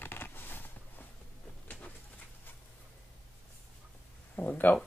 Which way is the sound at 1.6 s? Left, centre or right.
Left.